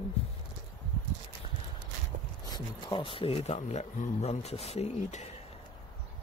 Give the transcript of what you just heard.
Some parsley that I'm letting run to seed.